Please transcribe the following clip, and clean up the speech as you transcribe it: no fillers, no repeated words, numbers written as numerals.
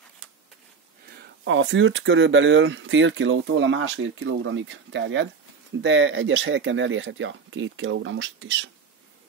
A fürt körülbelül fél kilótól a másfél kilogrammig terjed, de egyes helyeken elérheti a 2 kilogrammost is.